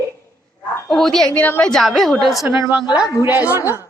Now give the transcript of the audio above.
ও বৌদি, একদিন আমরা যাবে হোটেল সোনার বাংলা ঘুরে আসবো।